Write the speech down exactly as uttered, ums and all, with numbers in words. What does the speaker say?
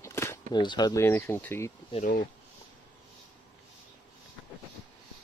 There's hardly anything to eat at all.